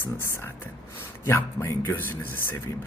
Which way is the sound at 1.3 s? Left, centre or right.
Left.